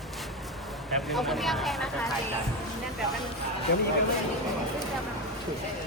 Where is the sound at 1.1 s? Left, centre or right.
Centre.